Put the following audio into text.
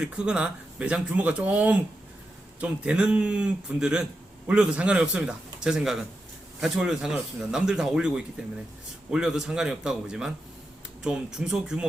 크거나 매장 규모가 좀 되는 분들은 올려도 상관이 없습니다. 제 생각은 같이 올려도 상관없습니다. 남들 다 올리고 있기 때문에 올려도 상관이 없다고 보지만 좀 중소규모.